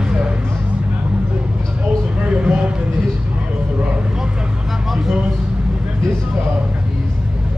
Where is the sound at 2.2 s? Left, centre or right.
Right.